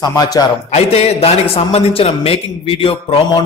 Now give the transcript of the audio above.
సమాచారం. అయితే దానికి సంబంధించిన మేకింగ్ వీడియో ప్రోమోను